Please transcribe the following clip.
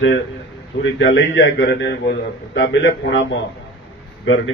છે. છોરી ત્યાં લઈ જાય ઘરે ને ત્યાં મેલે ખૂણામાં ઘરની.